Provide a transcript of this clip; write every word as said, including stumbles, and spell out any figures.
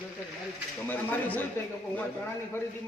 તમારી છે ને સાહેબ? ભૂલ થઈ કે હું આ ચણાની ખરીદીમાં.